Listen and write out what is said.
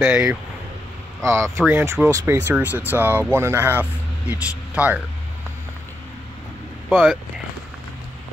Bay 3-inch wheel spacers. It's 1.5 each tire. But